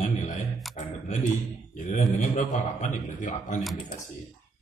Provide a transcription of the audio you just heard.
nilai random tadi. Jadi randomnya berapa? 8 ya, berarti 8 yang dikasih.